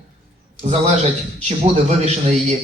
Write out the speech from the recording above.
Залежить, чи буде вирішена її.